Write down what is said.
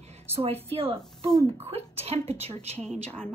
So I feel a boom, quick temperature change on